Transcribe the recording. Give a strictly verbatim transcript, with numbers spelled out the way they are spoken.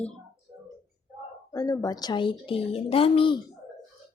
Ano ba? Chai tea. Ang dami.